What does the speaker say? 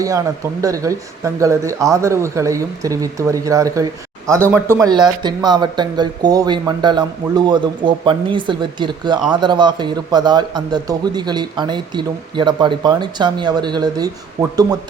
தொண்டர்கள் தங்களது ஆதரவுகளையும் தெரிவித்து வருகிறார்கள். அது மட்டுமல்ல, தென் மாவட்டங்கள் கோவை மண்டலம் முழுவதும் ஓ பன்னீர்செல்வத்திற்கு ஆதரவாக இருப்பதால் அந்த தொகுதிகளில் அனைத்திலும் எடப்பாடி பழனிசாமி அவர்களது ஒட்டுமொத்த.